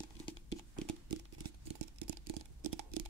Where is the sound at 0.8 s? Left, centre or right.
Right.